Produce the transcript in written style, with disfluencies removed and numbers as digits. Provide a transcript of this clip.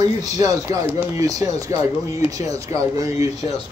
YouTube channel, subscribe, go on YouTube channel, subscribe, go on YouTube channel, subscribe, go on YouTube channel.